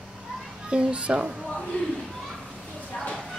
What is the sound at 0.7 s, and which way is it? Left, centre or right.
Speech, right.